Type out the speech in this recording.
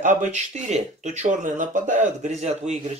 АБ4, то черные нападают, грозят выиграть.